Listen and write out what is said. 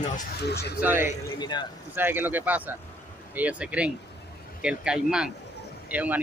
Se pudieron eliminar. ¿Tú sabes qué es lo que pasa? Ellos se creen que el caimán es un animal.